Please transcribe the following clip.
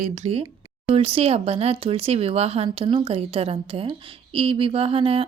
ಇದ್ರಿ. ತುಳಸಿ ಹಬ್ಬನ ತುಳಸಿ ವಿವಾಹ ಅಂತಲೂ ಕರೀತಾರಂತೆ. ಈ ವಿವಾಹನ.